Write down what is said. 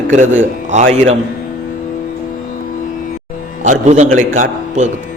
இருக்கிறது 1000 அற்புதங்களை.